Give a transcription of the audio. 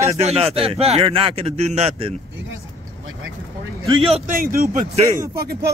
Gonna do nothing. You're not gonna do nothing. You guys like recording? Do your thing, dude, but dude. The fucking public.